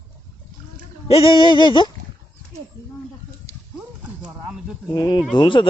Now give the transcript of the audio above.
এই যে এই যে এই যে ধুমছে।